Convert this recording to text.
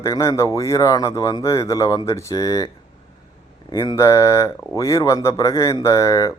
பார்த்திங்கன்னா இந்த உயிரானது வந்து இதில் வந்துடுச்சு. இந்த உயிர் வந்த பிறகு இந்த